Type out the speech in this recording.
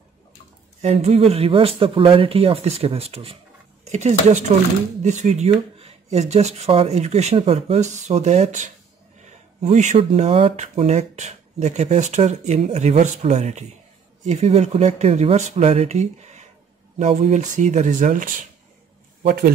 And we will reverse the polarity of this capacitor. It is just only, this video is just for educational purpose, so that we should not connect the capacitor in reverse polarity. If we will connect in reverse polarity, now we will see the result, what will